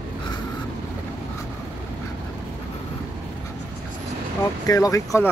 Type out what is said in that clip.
OK，落去看啦。